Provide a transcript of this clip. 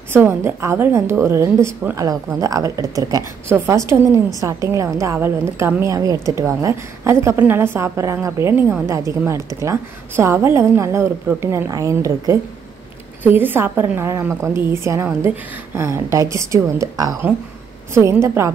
So வந்து அவல் வந்து ஒரு 2 ஸ்பூன் அளவுக்கு வந்து அவல் எடுத்திருக்கேன். ஸோ ஃபஸ்ட்டு வந்து நீங்கள் ஸ்டார்டிங்கில் வந்து அவல் வந்து கம்மியாகவே எடுத்துகிட்டு வாங்க. அதுக்கப்புறம் நல்லா சாப்பிட்றாங்க அப்படின்னா நீங்கள் வந்து அதிகமாக எடுத்துக்கலாம். ஸோ அவலில் வந்து நல்ல ஒரு protein and iron இருக்குது. ஸோ இது சாப்பிட்றதுனால நமக்கு வந்து ஈஸியான வந்து டைஜஸ்டிவ் வந்து ஆகும். ஸோ எந்த ப்ராப்ளம்.